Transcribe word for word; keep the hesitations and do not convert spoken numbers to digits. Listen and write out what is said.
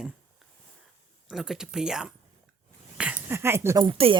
เราก็จะพยายาม ให้ลงเตียง